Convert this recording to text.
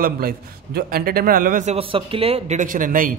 Employees. जो entertainment allowance है वो सबके लिए डिडक्शन है, नहीं।